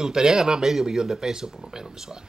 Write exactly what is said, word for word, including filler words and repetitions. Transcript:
Gustaría ganar medio millón de pesos por lo menos mensual.